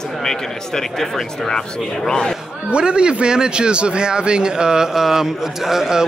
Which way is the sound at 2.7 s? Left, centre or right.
Right.